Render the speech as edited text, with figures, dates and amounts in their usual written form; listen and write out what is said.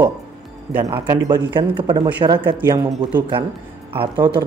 Dan akan dibagikan kepada masyarakat yang membutuhkan atau.